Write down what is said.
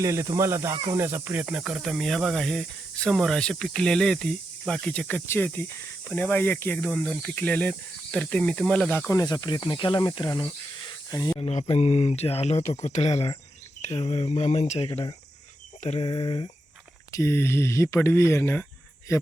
पिकलेले तुम्हाला दाखवण्याचा प्रयत्न करतो मी. हे बघा, हे समोर असे पिकलेले आहे ती, बाकीचे कच्चे आहे ती, पण हे बघा एक एक दोन दोन पिकलेले आहेत. तर ते मी तुम्हाला दाखवण्याचा प्रयत्न केला मित्रांनो. आणि आपण जे आलो होतो कोतळ्याला त्या मामांच्या इकडं, तर ती ही ही पडवी आहे ना या.